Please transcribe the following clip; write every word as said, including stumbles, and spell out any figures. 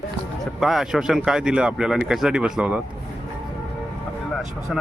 साहेब, काय आश्वासन काय दिलं आपल्याला आणि कशासाठी बसला होता? आपल्याला आश्वासन.